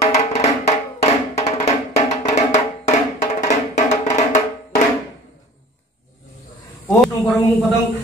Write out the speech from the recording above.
ওম পরমং পদং।